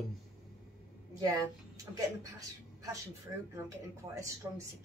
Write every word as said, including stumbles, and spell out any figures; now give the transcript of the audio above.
Yeah, I'm getting the pas- passion fruit and I'm getting quite a strong citrus.